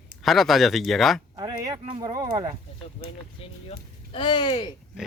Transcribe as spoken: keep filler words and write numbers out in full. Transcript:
હારા તાજા થઈ ગયા કા? અરે એક નંબર હો વાલા. એ.